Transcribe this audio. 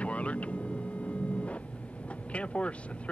For alert. Camforce.